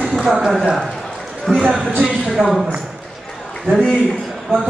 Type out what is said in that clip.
Tukar kerajaan. We have to change the government. Jadi.